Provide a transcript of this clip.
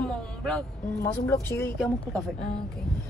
Como un blog. Más un blog chido y que vamos por café. Ah, ok.